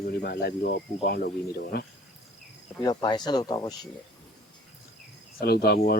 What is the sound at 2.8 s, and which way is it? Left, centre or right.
Speech, centre.